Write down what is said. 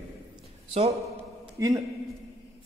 So in